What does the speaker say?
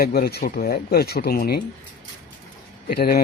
একবারে ছোট, একবারে ছোট মণি। এটা।